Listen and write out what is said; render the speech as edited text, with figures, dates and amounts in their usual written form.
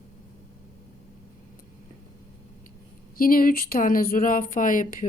Yine 3 tane zürafa yapıyorum.